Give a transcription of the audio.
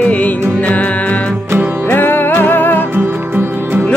Reinará.